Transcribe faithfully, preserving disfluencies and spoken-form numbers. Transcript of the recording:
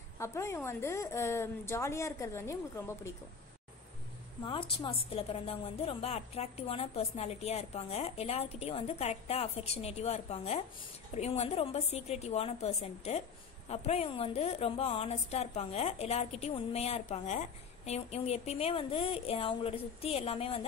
அப்புறம் இவங்க வந்து ஜாலியாக இருக்கிறது வந்து இவங்களுக்கு ரொம்ப பிடிக்கும். மார்ச் மாதத்தில் பிறந்தவங்க வந்து ரொம்ப அட்ராக்டிவான பர்சனாலிட்டியாக இருப்பாங்க. எல்லார்கிட்டையும் வந்து கரெக்டாக அஃபெக்ஷனேட்டிவாக இருப்பாங்க. இவங்க வந்து ரொம்ப சீக்ரெட்டிவான பர்சன்ட்டு. அப்புறம் இவங்க வந்து ரொம்ப ஆனஸ்ட்டாக இருப்பாங்க. எல்லார்கிட்டையும் உண்மையாக இருப்பாங்க. இவங்க இவங்க எப்பயுமே வந்து அவங்களோட சுற்றி எல்லாமே வந்து.